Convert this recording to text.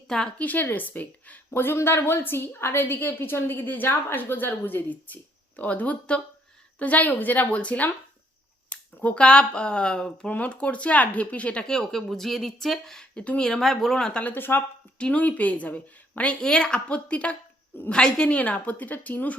মিথ্যা, কিসের রেসপেক্ট? মজুমদার বলছি আর এদিকে পিছন দিকে দিয়ে যা পাশ গোজার বুঝে দিচ্ছি, তো অদ্ভুত তো। তো যাই হোক, যেটা বলছিলাম, খোকা প্রমোট করছে আর ঢেপি সেটাকে ওকে বুঝিয়ে দিচ্ছে যে তুমি এরমভাবে বলো না, তাহলে তো সব টিনুই পেয়ে যাবে। মানে এর আপত্তিটা ভাইকে নিয়ে না, আপত্তিটা টিনু।